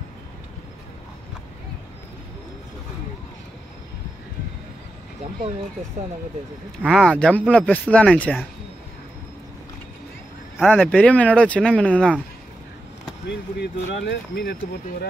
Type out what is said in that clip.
Jump ஆகும்போது பெருசாக இருந்தாங்க தெரிஞ்சது. ஜம்பில் பெருசு தான் நினச்சேன். அதான் அந்த பெரிய மீனோட சின்ன மீனுங்க தான். மீன் பிடிக்கிறது ஒரு ஆள், மீன் எடுத்து போட்டு ஒரு.